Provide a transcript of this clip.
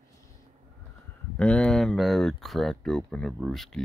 And I cracked open a brewski.